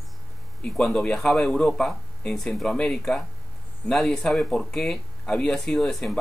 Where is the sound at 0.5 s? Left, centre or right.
Centre.